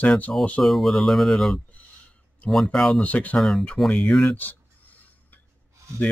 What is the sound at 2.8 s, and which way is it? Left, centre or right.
Speech, centre.